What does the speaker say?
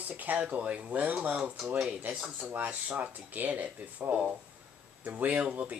The category 113. This is the last shot to get it before the wheel will be.